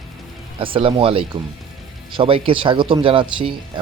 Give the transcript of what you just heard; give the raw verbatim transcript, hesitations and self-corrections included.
আসসালামু আলাইকুম, সবাইকে স্বাগতম জানাচ্ছি।